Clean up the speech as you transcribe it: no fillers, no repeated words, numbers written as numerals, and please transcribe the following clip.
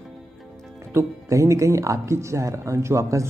तो कहीं ना कहीं आपकी चेहरा, जो आपका।